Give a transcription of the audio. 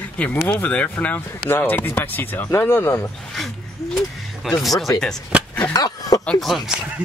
Here, move over there for now. No. Take these back seats out. No, no, no, no. Just rip it. Like this. Unclips.